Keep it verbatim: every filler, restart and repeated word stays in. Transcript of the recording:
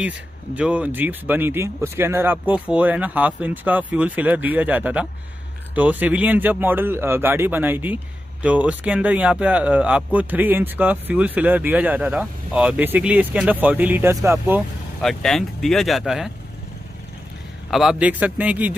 जो जीप्स बनी थी उसके अंदर आपको four and half inch का फ्यूल फिलर दिया जाता था। तो सिविलियन जब मॉडल गाड़ी बनाई थी तो उसके अंदर यहाँ पे आपको थ्री इंच का फ्यूल फिलर दिया जाता था और बेसिकली इसके अंदर फोर्टी लीटर्स का आपको टैंक दिया जाता है। अब आप देख सकते हैं कि जो